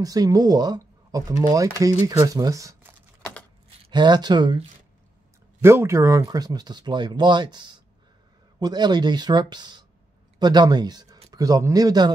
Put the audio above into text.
See more of the MyKiwi Christmas, how to build your own Christmas display lights with LED strips for dummies, because I've never done it.